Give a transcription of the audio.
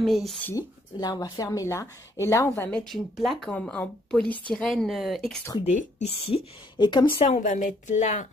Ici, là on va fermer là, et là on va mettre une plaque en polystyrène extrudé ici, et comme ça on va mettre là.